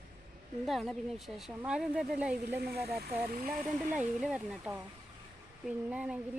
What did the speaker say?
എന്താണ് പിന്നെ വിശേഷം? ആരും എന്താ എന്റെ ലൈവിലൊന്നും വരാത്ത? എല്ലാവരും എന്റെ ലൈവിൽ വരണം കേട്ടോ. പിന്നെ ആണെങ്കിൽ.